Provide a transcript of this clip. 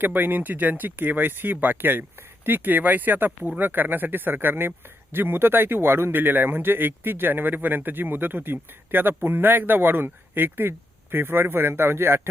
बहिणींची ज्यांची KYC बाकी आहे, ती KYC आता पूर्ण करण्यासाठी सरकारने जी मुदत आहे ती वाढवून दिलेली आहे. म्हणजे 31 जानेवारीपर्यंत जी मुदत होती ती आता पुन्हा एकदा वाढून 31 फेब्रुवारीपर्यंत, म्हणजे 28.